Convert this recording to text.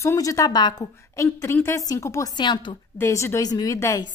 De tabaco em 35% desde 2010.